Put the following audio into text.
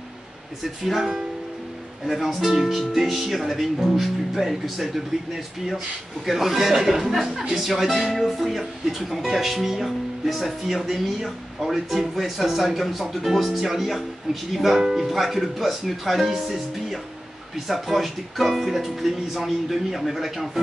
Et cette fille-là, elle avait un style qui déchire, elle avait une bouche plus belle que celle de Britney Spears. Pour qu'elle revienne et l'épouse, et aurait dû lui offrir des trucs en cachemire, des saphirs, des mires. Or le type voit sa salle comme une sorte de grosse tirelire. Donc il y va, il braque le boss, neutralise ses sbires. Puis s'approche des coffres, il a toutes les mises en ligne de mire. Mais voilà qu'un